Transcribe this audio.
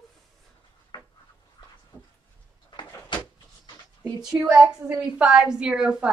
The 2X is going to be 505.